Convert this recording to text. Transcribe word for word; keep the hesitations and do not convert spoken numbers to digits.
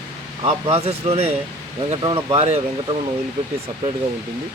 ఆ ప్రాసెస్లోనే వెంకటరమణ భార్య వెంకటరమణ వదిలిపెట్టి సపరేట్గా ఉంటుంది.